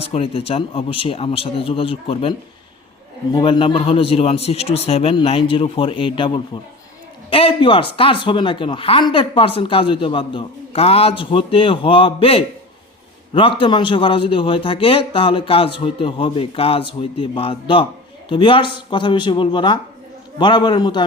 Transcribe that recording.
করিতে চান অবশ্যই আমার সাথে যোগাযোগ করবেন। মোবাইল নাম্বার হলো 01627904844। এই ভিউয়ার্স, কাজ হবে না কেন? 100% কাজ হইতে বাধ্য, কাজ হতে হবে। রক্তে মাংস করা যদি হয়ে থাকে তাহলে কাজ হইতে হবে, কাজ হইতে বাধ্য। তো ভিউয়ার্স, কথা বেশি বলবো না, বরাবরের মতো।